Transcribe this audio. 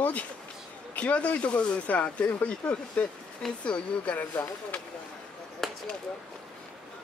際どいところでさ、点を言うって点数を言うからさ。